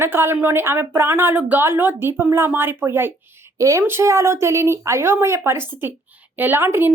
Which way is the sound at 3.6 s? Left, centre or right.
Right.